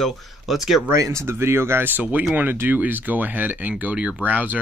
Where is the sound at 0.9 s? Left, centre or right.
Right.